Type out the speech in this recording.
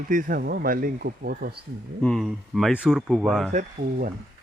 తీసాము, మళ్ళీ ఇంకో పూత వస్తుంది. మైసూర్ పువ్వా? మైసూర్ పువ్వు అని.